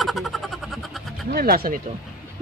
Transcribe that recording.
Ano ang lasa nito?